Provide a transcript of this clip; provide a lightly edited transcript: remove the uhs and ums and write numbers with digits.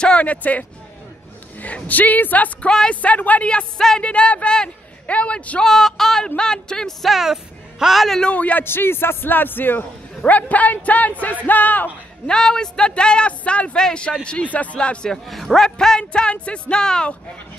Eternity. Jesus Christ said when he ascended in heaven, he will draw all man to himself. Hallelujah. Jesus loves you. Repentance is now. Now is the day of salvation. Jesus loves you. Repentance is now.